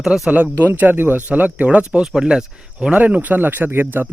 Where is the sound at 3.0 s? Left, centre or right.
Right.